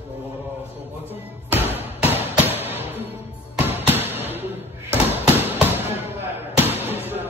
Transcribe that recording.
So 1, 2. 1, 2. 1, 2.